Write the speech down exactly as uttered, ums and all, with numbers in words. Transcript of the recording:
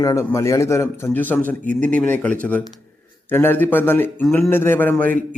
മലയാളി താരം സഞ്ജു സാംസൺ ഇന്ത്യൻ ടീമിനായി കളിച്ചത്. രണ്ടായിരത്തി പതിനാലിൽ ഇംഗ്ലണ്ടിനെതിരായ പരമ്പരയിൽ.